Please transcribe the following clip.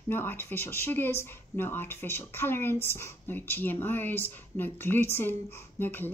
No artificial sugars, no artificial colorants, no GMOs, no gluten, no cholesterol.